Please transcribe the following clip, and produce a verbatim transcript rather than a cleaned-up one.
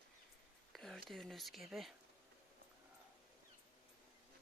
Gördüğünüz gibi.